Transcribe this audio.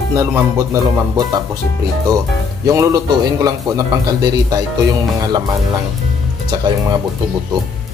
Na lumambot na lumambot tapos iprito. Yung lulutuin ko lang po na pangkaldereta, ito yung mga laman lang at saka yung mga buto-buto.